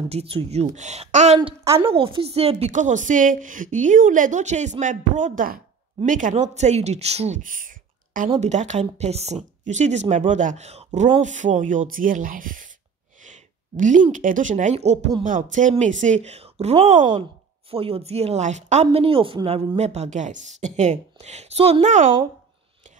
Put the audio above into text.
Did to you. And I no go fit say because of say Yul Edochie is my brother, make I not tell you the truth. I not be that kind of person. You see this my brother, run for your dear life. Linc Edochie na him open mouth tell me say run for your dear life. How many of una remember, guys? So now.